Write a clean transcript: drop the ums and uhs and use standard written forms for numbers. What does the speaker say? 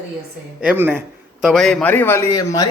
હશે. એમ ને? તો ભાઈ, મારી વાલીએ મારી.